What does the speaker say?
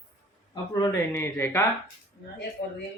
Upload નહીં થાય કા? એક વાર.